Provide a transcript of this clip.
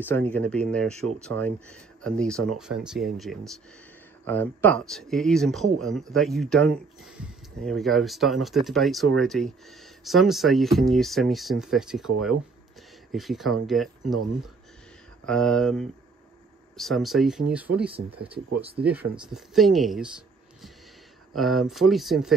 It's only going to be in there a short time, and these are not fancy engines. But it is important that you don't, here we go, starting off the debates already. Some say you can use semi-synthetic oil if you can't get non. Some say you can use fully synthetic. What's the difference? The thing is, fully synthetic